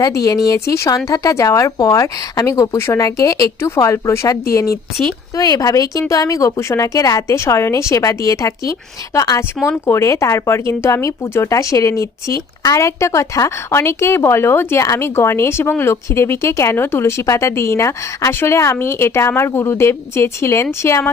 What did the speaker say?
দিয়ে নিয়েছি। সন্ধ্যাটা যাওয়ার পর আমি গোপুসোনাকে একটু ফল প্রসাদ দিয়ে নিচ্ছি। তো এভাবেই কিন্তু আমি গোপুসোনাকে রাতে শয়নে সেবা দিয়ে থাকি। তো আচমন করে তারপর কিন্তু আমি পুজোটা সেরে নিচ্ছি। আর একটা কথা, অনেকেই বলো যে আমি গণেশ এবং লক্ষ্মী দেবীকে কেন তুলসী পাতা দিই না। আসলে আমি এটা আমার গুরুদেব যে ছিলেন সে আমাকে